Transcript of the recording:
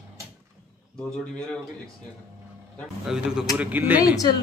दो जोड़ी मेरे हो गए, एक सिया का। अभी तक तो पूरे गिल्ले नहीं चल।